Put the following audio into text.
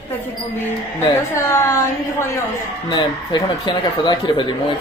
Τέτοια εκπομπή. Ναι. Αλλιώς θα είναι λίγο αλλιώς. Ναι, θα είχαμε πιει ένα καφεδάκι, ρε παιδί μου.